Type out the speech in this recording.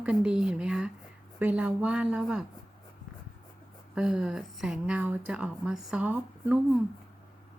กันดีเห็นไหมคะ เวลาวาดแล้วแบบ แสงเงาจะออกมา soft นุ่ม